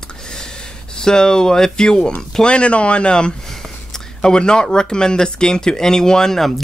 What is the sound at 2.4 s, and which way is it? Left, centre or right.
Speech, left.